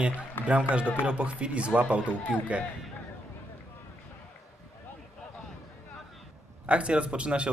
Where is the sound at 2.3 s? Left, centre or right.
Centre.